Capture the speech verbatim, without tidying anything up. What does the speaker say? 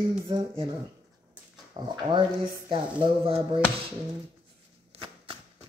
User and a, a artist got low vibration.